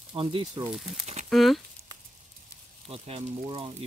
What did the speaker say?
On this road. But have more on.